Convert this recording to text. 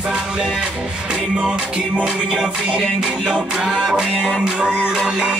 Follow that ritmo, keep moving your feet and get low, driving, know the lead.